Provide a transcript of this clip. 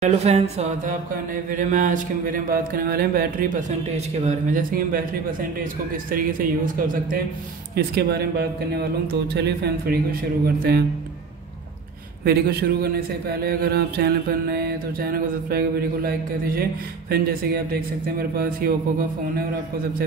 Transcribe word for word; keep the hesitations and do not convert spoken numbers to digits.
Hello friends, स्वागत है आपका नए वीडियो में। आज के वीडियो में बात करने वाले हैं बैटरी परसेंटेज के बारे में। जैसे कि हम बैटरी परसेंटेज को किस तरीके से यूज़ कर सकते हैं इसके बारे में बात करने वाला हूं। तो चलिए फ्रेंड्स, वीडियो को शुरू करते हैं। वीडियो को शुरू करने से पहले अगर आप चैनल पर नए हैं तो चैनल को सब्सक्राइब कर वीडियो को लाइक कर दीजिए। फ्रेंड्स, जैसे कि आप देख सकते हैं मेरे पास ये ओप्पो का फ़ोन है और आपको सबसे